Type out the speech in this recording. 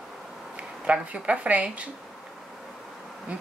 Trago o fio pra frente.